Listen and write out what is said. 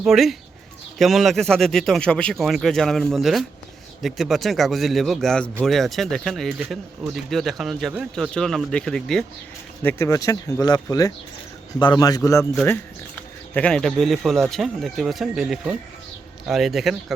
পড়ি কেমন লাগছে ছাদের দ্বিতীয় অংশ অবশ্যই কমেন্ট করে জানাবেন বন্ধুরা। দেখতে পাচ্ছেন কাগজের লেবু গাছ ভরে আছে, দেখেন এই দেখেন ওদিক দিয়েও দেখানো যাবে। তো চলুন আমরা দেখে দিক দিয়ে দেখতে পাচ্ছেন গোলাপ ফুলে 12 মাস গোলাপ ধরে। দেখেন এটা বেলি ফুল আছে, দেখতে পাচ্ছেন বেলি ফুল। আর এই দেখেন।